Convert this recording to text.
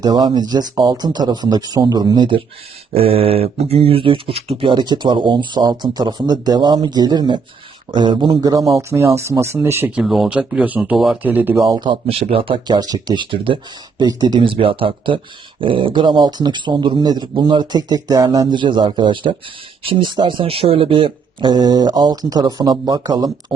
Devam edeceğiz. Altın tarafındaki son durum nedir? Bugün %3,5'luk bir hareket var ons altın tarafında. Devamı gelir mi? Bunun gram altına yansıması ne şekilde olacak? Biliyorsunuz dolar TL'de bir 6.60'a bir atak gerçekleştirdi. Beklediğimiz bir ataktı. Gram altındaki son durum nedir? Bunları tek tek değerlendireceğiz arkadaşlar. Şimdi isterseniz şöyle bir altın tarafına bakalım.